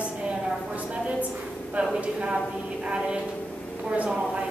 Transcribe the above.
And our force methods, but we do have the added horizontal height.